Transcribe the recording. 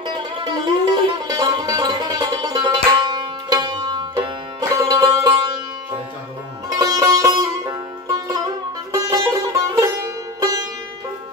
(no speech)